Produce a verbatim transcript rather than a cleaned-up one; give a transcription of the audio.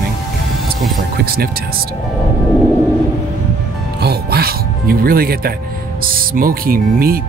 Let's go for a quick sniff test. Oh, wow. You really get that smoky meat.